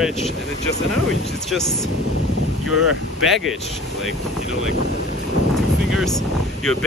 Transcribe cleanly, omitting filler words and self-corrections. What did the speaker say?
And it just, I don't know, it's just your baggage, like, you know, like two fingers, your